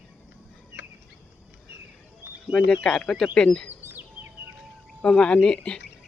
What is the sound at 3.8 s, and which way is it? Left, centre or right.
Bird vocalization, right.